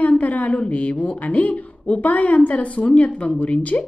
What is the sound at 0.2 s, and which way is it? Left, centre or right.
A woman's voice, left.